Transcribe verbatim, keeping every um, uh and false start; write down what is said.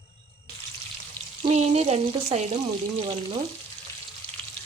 മീൻ രണ്ട് സൈഡും മുരിഞ്ഞു വന്നു.